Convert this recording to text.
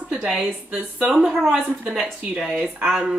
Couple of days. There's sun on the horizon for the next few days, and